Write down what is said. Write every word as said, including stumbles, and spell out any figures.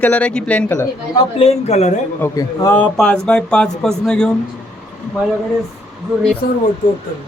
Colour आहे की plain colour? हा प्लेन कलर आहे. ओके. हा पाच बाय पाच पासनं घेऊन माझ्याकडे जो सर्व टोटल.